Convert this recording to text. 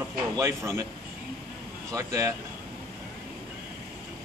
Pour away from it, just like that.